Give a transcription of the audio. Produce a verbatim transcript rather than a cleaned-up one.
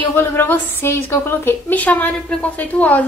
Eu vou ler pra vocês que eu coloquei. Me chamaram de preconceituosa.